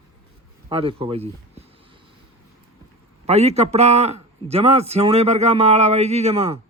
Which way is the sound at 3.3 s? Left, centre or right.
Centre.